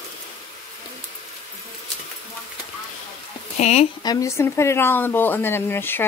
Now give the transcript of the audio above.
Okay, I'm just going to put it all in the bowl and then I'm going to shred.